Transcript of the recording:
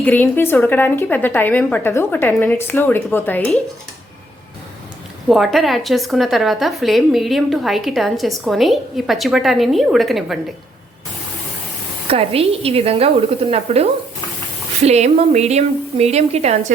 Green peas ఉడకడానికి పెద్ద time ఏం పట్టదు, ఒక 10 మినిట్స్లో ఉడికిపోతాయి. వాటర్ యాడ్ చేసుకున్న తర్వాత flame medium to హైకి turn చేసుకొని ఈ పచ్చి బఠానీని ఉడకనివ్వండి. కర్రీ ఈ విధంగా ఉడుకుతున్నప్పుడు ఫ్లేమ్ మీడియంకి టర్న్.